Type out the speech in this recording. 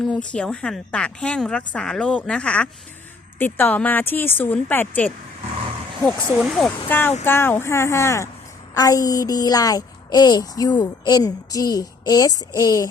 งูเขียวหั่นตากแห้งรักษาโรคนะคะ ติดต่อมาที่ 087 606 9955 ID Line AUNGSA.